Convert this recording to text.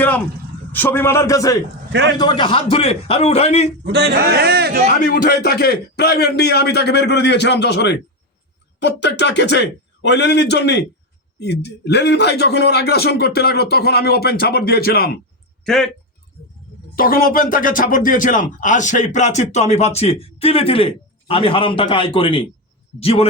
দিলাম শফি মার্ডার কেসে, আমি তোমাকে হাত ধরে আমি উঠাইনি, আমি উঠাই তাকে প্রাইভেট নিয়ে আমি তাকে বের করে দিয়েছিলাম যশোরে। প্রত্যেকটা কেসে ওই লেনিনের জন্য। লেনিন ভাই যখন ওর আগ্রাসন করতে লাগলো তখন আমি ওপেন সাপোর্ট দিয়েছিলাম। ঠিক। তখন ওপেন তাকে সাপোর্ট দিয়েছিলাম। আর সেই প্রাচিত্য আমি পাচ্ছি তিলে তিলে। আমি হারাম টাকা আয় করিনি জীবনে।